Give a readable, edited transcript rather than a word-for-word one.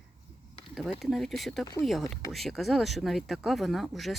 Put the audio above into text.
Давайте навіть ось таку ягодку. Ще казала, що навіть така вона вже.